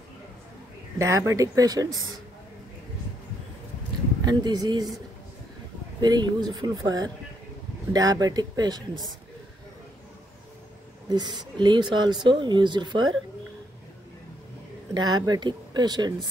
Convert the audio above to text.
diabetic patients, and this is very useful for diabetic patients. This leaves also used for diabetic patients.